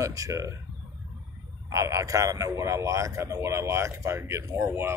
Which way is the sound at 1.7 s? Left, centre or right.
Right.